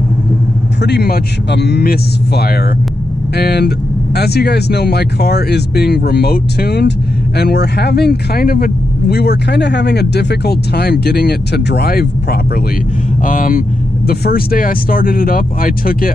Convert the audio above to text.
Pretty much a misfire. And as you guys know, my car is being remote tuned, and we were kind of having a difficult time getting it to drive properly. The first day I started it up, I took it